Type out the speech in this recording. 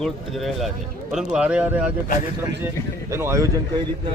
જ રહેલા છે. પરંતુ હારે હારે આ જે કાર્યક્રમ છે એનું આયોજન કઈ રીતના?